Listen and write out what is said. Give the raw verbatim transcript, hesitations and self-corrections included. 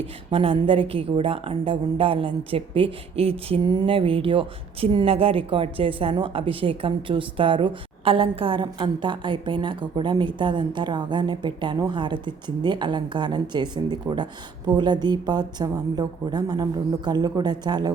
మనందరికీ కూడా అండ ఉండాలని చెప్పి ఈ చిన్న వీడియో చిన్నగా రికార్డ్ చేశాను. అభిషేకం చూస్తారు. అలంకారం అంతా అయిపోయినాక కూడా మిగతాదంతా రాగానే పెట్టాను. హారతిచ్చింది, అలంకారం చేసింది కూడా. పూల దీపోత్సవంలో కూడా మనం రెండు కళ్ళు కూడా చాలా.